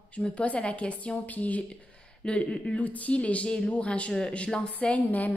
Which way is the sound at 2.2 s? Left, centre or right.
Left.